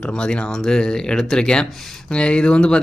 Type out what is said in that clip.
மாதிரி நான் வந்து எடுத்திருக்கேன். இது வந்து.